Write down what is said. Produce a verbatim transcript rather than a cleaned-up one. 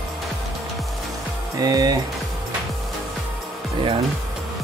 Eh, ayan.